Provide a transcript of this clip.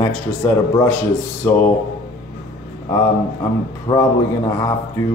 Extra set of brushes, so I'm probably gonna have to